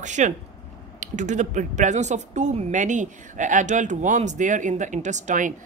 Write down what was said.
Due to the presence of too many adult worms there in the intestine.